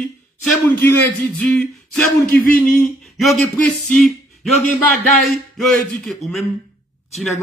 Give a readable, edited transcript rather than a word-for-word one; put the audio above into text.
Se moun ki redi di, se moun ki vini, yo gen prensip, yo gen bagay, yo edike. Ou menm, ti nèg.